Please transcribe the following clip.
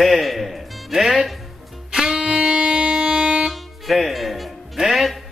셋, 넷, 셋, 넷.